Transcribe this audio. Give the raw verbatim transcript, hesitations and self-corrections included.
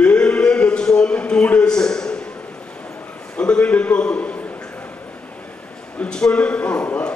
పేర్లే తెచ్చుకోవాలి, టూ డేసే, అంతకంటే ఎక్కువ వద్దు. ఇచ్చుకోండి. ఆ,